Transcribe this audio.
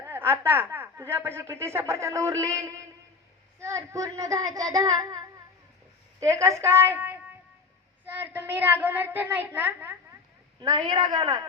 आता तुझ्यापाशी किती सफरचंद उरली? सर, पूर्ण 10च्या 10. ते कस काय? सर, तुम्ही रागवणार तर नाहीत ना? नाही रागवणार.